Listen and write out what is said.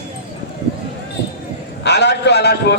అలాస్ట్.